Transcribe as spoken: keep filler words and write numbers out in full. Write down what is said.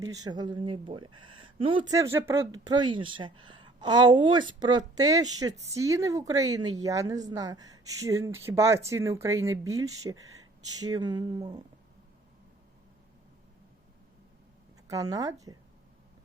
Більше головні болі. Ну, це вже про, про інше. А ось про те, що ціни в Україні, я не знаю. Що, хіба ціни України більші, чим в Канаді?